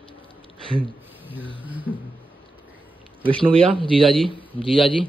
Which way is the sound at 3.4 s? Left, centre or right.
Centre.